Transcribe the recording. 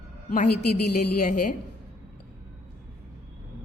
माहिती दिलेली आहे.